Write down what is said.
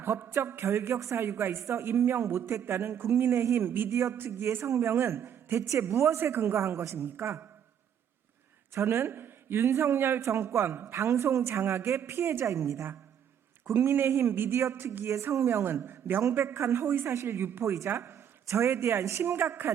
법적 결격 사유가 있어 임명 못했다는 국민의힘 미디어특위의 성명은 대체 무엇에 근거한 것입니까? 저는 윤석열 정권 방송 장악의 피해자입니다. 국민의힘 미디어특위의 성명은 명백한 허위사실 유포이자 저에 대한 심각한